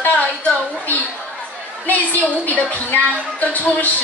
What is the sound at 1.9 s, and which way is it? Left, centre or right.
A woman's voice, left.